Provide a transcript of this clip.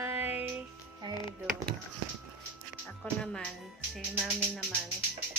Hi. Hi do. Ako naman, si Mami naman.